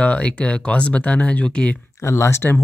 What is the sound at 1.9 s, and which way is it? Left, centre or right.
Speech, left.